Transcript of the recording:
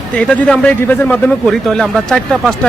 তো এটা যদি আমরা এই ডিভাইসের মাধ্যমে করি তাহলে আমরা 4টা 5টা।